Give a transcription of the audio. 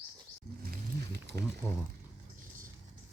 เห็ดขมออก